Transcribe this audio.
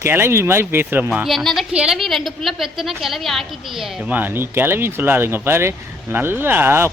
கிளவி மாதிரி பேசுகிறம்மா. என்னதான் கிளவி, ரெண்டு புள்ள பெத்துனா கிளவி ஆக்கிட்டியே. ஏம்மா, நீ கிளவின்னு சொல்லாதுங்க பாரு, நல்லா.